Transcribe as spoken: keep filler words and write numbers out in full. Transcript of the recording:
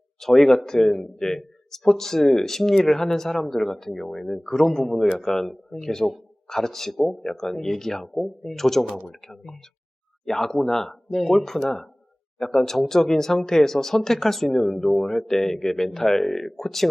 저희 같은 이제 스포츠 심리를 하는 사람들 같은 경우에는 그런 네. 부분을 약간 네. 계속 가르치고 약간 네. 얘기하고 네. 조정하고 이렇게 하는 네. 거죠. 야구나 네. 골프나 약간 정적인 상태에서 선택할 수 있는 운동을 할 때 이게 멘탈 코칭.